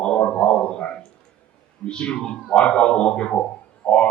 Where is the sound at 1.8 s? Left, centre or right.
Centre.